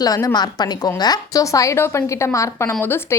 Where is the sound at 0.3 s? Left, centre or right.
Left.